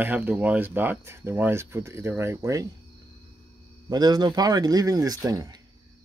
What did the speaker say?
I have the wires backed, the wires put the right way, but there's no power leaving this thing.